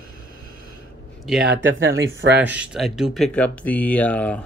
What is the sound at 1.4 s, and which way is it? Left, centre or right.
Speech, right.